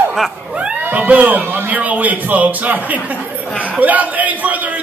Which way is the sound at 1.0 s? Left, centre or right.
Right.